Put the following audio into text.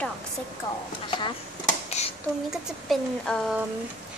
ดอกไส้กรอกนะคะ ตรงนี้ก็จะเป็น